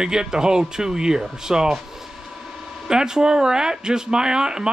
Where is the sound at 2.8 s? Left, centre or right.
Centre.